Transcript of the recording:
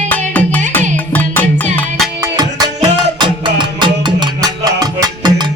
எடுங்க நேச மச்சானே. பத்தாம் வகுப்புல நல்லா படிச்சு.